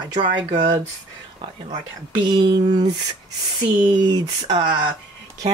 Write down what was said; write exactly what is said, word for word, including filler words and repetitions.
My dry goods, uh, you know, like beans, seeds, uh, canned.